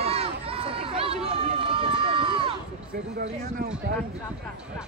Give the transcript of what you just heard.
Segunda linha não, tá, Ingrid?